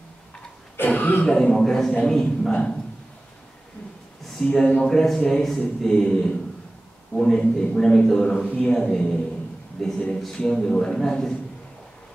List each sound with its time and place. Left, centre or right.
0.7 s cough: left
1.2 s a man's voice: centre
4.4 s a man's voice: centre